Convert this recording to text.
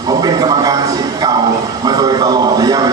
ผมเป็นกรรมการศิษย์เก่ามาโดยตลอดระยะเว